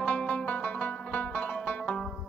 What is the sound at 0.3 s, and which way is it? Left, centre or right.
Music, centre.